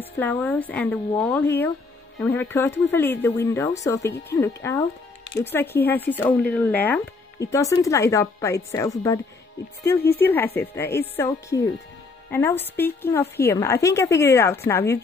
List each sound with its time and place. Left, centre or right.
0.0 s speech: centre
9.8 s speech: left
10.2 s speech: centre
12.3 s speech: centre